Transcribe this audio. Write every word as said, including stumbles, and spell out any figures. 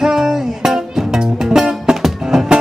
Hey.